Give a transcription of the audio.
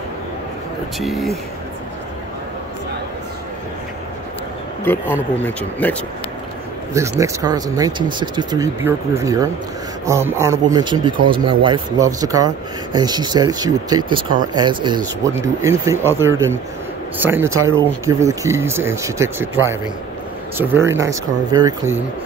RT. Good honorable mention. Next one. This next car is a 1963 Buick Riviera. Honorable mention because my wife loves the car, and she said she would take this car as is, wouldn't do anything other than sign the title, give her the keys, and she takes it driving. It's a very nice car, very clean.